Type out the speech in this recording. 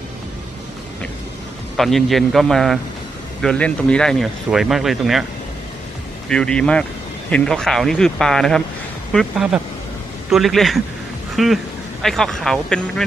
ตอนเย็นๆก็มา เดินเล่นตรงนี้ได้เนี่ย สวยมากเลยตรงเนี้ย วิวดีมาก เห็นขาวๆนี่คือปลานะครับเฮ้ยปลาแบบ ตัวเล็กๆ คือไอ้ขาวๆเป็น